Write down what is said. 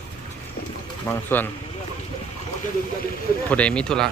บางส่วน ผู้ใดมีธุระ